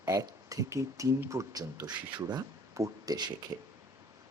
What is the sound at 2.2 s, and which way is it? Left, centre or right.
Speech, right.